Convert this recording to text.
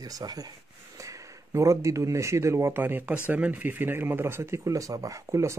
صحيح. نردد النشيد الوطني قسما في فناء المدرسة كل صباح. كل.